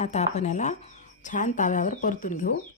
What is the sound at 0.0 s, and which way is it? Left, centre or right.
Speech, left.